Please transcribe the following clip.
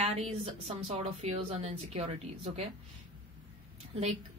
Carries some sort of fears and insecurities, okay? Like,